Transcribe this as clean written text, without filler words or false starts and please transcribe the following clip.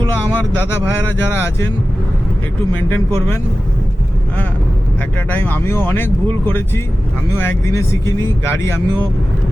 আমার দাদা ভাইয়েরা যারা আছেন একটু মেনটেন করবেন। হ্যাঁ, একটা টাইম আমিও অনেক ভুল করেছি, আমিও একদিনে শিখিনি গাড়ি, আমিও।